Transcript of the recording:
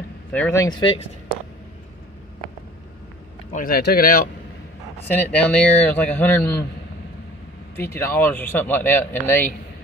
So everything's fixed. Like I said, I took it out, sent it down there. It was like $150 or something like that, and they